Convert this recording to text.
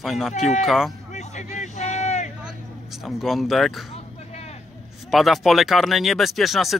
Fajna piłka. Jest tam Gądek. Wpada w pole karne, niebezpieczna sytuacja.